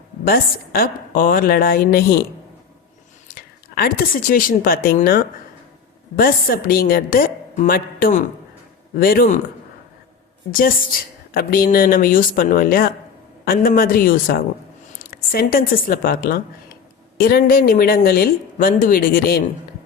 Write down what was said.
बस अब और लड़ाई नहीं. அடுத்த சுச்சுவேஷன் பார்த்தீங்கன்னா, பஸ் அப்படிங்கிறது மட்டும், வெறும், ஜஸ்ட் அப்படின்னு நம்ம யூஸ் பண்ணுவோம் இல்லையா, அந்த மாதிரி யூஸ் ஆகும். சென்டென்சஸில் பார்க்கலாம். 2 நிமிடங்களில் வந்து விடுகிறேன்.